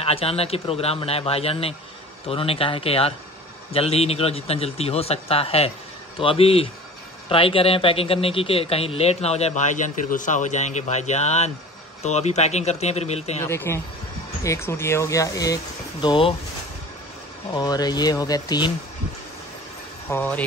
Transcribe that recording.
अचानक ही प्रोग्राम बनाया भाईजान ने, तो उन्होंने कहा है कि यार जल्दी ही निकलो जितना जल्दी हो सकता है। तो अभी ट्राई कर रहे हैं पैकिंग करने की कि कहीं लेट ना हो जाए भाईजान, फिर गुस्सा हो जाएंगे भाईजान। तो अभी पैकिंग करते हैं, फिर मिलते हैं। ये देखें, एक सूट ये हो गया, 1 2 और ये हो गया 3 और।